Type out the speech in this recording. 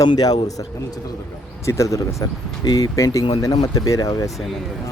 ತಮ್ಮದು ಯಾವ ಊರು ಸರ್? ನಮ್ಮ ಚಿತ್ರದುರ್ಗ. ಚಿತ್ರದುರ್ಗ ಸರ್. ಈ ಪೇಂಟಿಂಗ್ ಒಂದೇನಾ ಮತ್ತು ಬೇರೆ ಹವ್ಯಾಸ ಏನಾದರೂ?